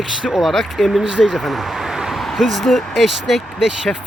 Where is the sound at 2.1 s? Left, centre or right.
Centre.